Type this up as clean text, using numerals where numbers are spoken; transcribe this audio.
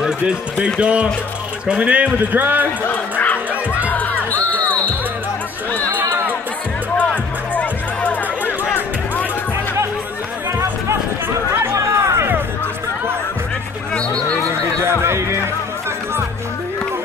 This big dog coming in with the drive. Aiden, good job, Aiden.